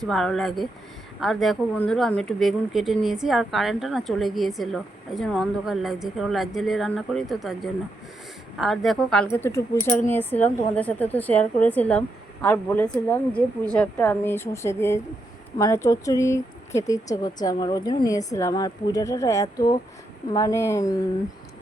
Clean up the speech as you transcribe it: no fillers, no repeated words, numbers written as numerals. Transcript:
ভালো লাগে। আর দেখো বন্ধুরা, আমি একটু বেগুন কেটে নিয়েছি। আর কারেন্টটা না চলে গিয়েছিলো, এই জন্য অন্ধকার লাগছে, কারণ লাইট জ্বালিয়ে রান্না করি তো তার জন্য। আর দেখো কালকে তো একটু পুঁই শাক নিয়ে এসেছিলাম, তোমাদের সাথে তো শেয়ার করেছিলাম। আর বলেছিলাম যে পুঁই শাকটা আমি সর্ষে দিয়ে মানে চচ্চড়ি খেতে ইচ্ছে করছে আমার, ওই জন্য নিয়ে এসেছিলাম। আর পুঁই ডাঁটাটা এত মানে।